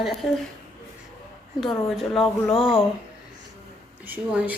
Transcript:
दरवाजा लागलो. शिवांश.